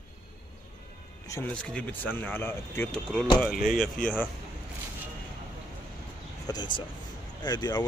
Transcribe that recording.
عشان ناس كتير بتسألني على التويوتا كورولا اللي هي فيها فتحة سقف. ادي أول.